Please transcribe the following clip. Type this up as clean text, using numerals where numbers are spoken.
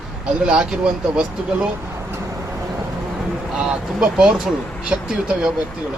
ಅದರಲ್ಲಿ ಹಾಕಿರುವಂಥ ವಸ್ತುಗಳು ತುಂಬ ಪವರ್ಫುಲ್, ಶಕ್ತಿಯುತ ವ್ಯಕ್ತಿಗಳು.